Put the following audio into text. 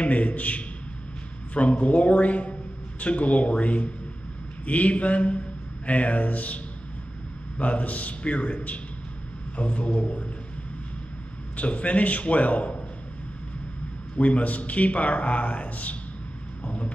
Image from glory to glory, even as by the Spirit of the Lord. To finish well, we must keep our eyes on the